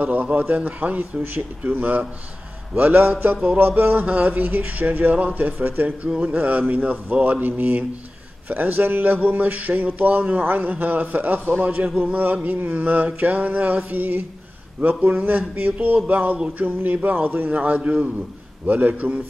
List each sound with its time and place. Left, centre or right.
0.0 s a man's voice: right
4.0 s a man's voice: right
10.4 s a man's voice: right
15.2 s a man's voice: right